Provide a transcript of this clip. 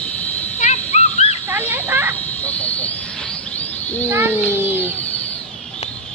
Charlie, ayo, Pak.